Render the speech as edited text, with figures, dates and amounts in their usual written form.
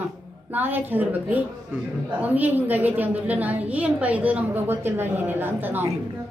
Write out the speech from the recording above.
ನಾವು ಯಾಕೆ ಹೆದರ್ಬೇಕ್ರಿ? ಒಮ್ಮೆಗೆ ಹಿಂಗಾಗೈತಿ ಅಂದ್ರಲ್ಲ, ಏನಪ್ಪ ಇದು ನಮ್ಗೆ ಗೊತ್ತಿಲ್ಲ ಏನಿಲ್ಲ ಅಂತ ನಾವು.